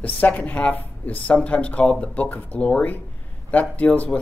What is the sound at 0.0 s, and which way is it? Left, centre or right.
Speech, left.